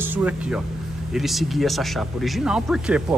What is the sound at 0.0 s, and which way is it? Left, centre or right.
Speech, centre.